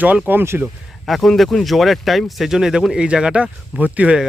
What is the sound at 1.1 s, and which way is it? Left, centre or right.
Speech, centre.